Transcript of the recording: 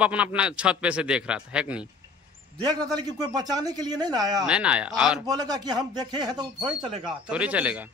अपना अपना छत पे से देख रहा था, है कि नहीं? देख रहा था, लेकिन कोई बचाने के लिए नहीं ना आया। नहीं ना आया। और बोलेगा कि हम देखे हैं तो थोड़ी चलेगा, थोड़ी चलेगा।